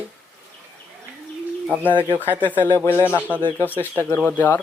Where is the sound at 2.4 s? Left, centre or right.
Left.